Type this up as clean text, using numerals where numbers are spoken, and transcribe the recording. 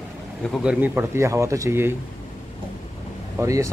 देखो गर्मी पड़ती है, हवा तो चाहिए ही। और ये।